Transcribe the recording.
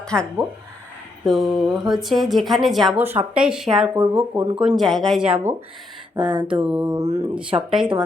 থাকবো। তো হচ্ছে যেখানে যাব সবটাই শেয়ার করব, কোন কোন জায়গায় যাব, তো সবটাই তোমার।